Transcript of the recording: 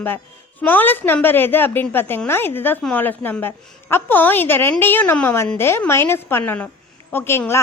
Smallest number எது அப்படின்னு பார்த்தீங்கன்னா இதுதான் ஸ்மாலஸ்ட் நம்பர். அப்போது இதை ரெண்டையும் நம்ம வந்து மைனஸ் பண்ணணும். ஓகேங்களா?